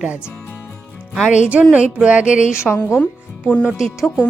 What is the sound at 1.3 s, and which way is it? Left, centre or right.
A woman's voice, right.